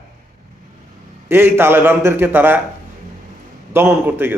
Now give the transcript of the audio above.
এই তালেবানদেরকে তারা দমন করতে গেছে।